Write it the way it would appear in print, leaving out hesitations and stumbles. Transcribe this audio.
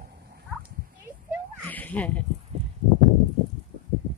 Oh, there's two left.